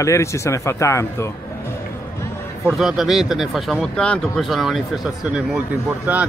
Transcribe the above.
Lerici se ne fa tanto. Fortunatamente ne facciamo tanto, questa è una manifestazione molto importante.